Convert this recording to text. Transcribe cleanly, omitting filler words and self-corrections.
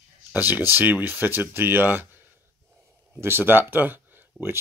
As you can see, we fitted the this adapter, which